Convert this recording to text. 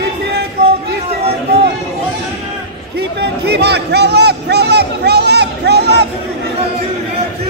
Keep the ankle, keep the ankle. Keep it, keep it. Crawl up, crawl up, crawl up, crawl up.